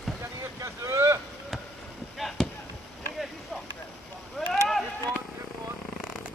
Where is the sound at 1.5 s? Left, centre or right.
Centre.